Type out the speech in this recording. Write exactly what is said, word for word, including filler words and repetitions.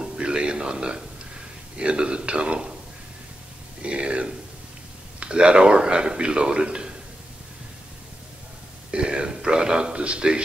Be laying on the end of the tunnel, and that ore had to be loaded and brought out to the station.